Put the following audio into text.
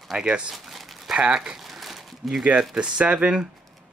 I guess, pack, you get the 7.